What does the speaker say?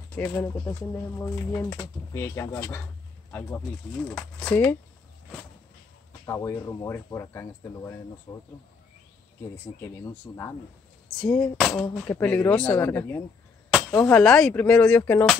Qué bueno que está haciendo ese movimiento. Fíjate que ando algo afligido. ¿Sí? Acabo de oír rumores por acá en este lugar de nosotros que dicen que viene un tsunami. Sí, oh, qué peligroso, ¿verdad? Viene? Ojalá y primero Dios que no.